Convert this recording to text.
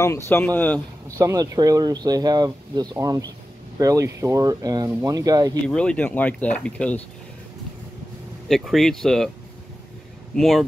Some of the trailers, they have this arms fairly short, and one guy, he really didn't like that because it creates a more of